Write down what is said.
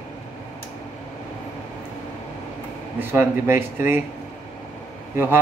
This one device 3. You have